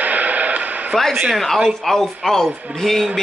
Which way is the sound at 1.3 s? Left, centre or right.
Centre.